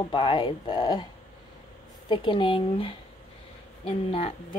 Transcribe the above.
By the thickening in that.